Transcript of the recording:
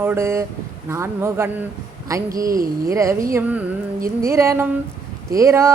நான்முகன் அங்கி இரவியும் இந்திரனும் தேரா.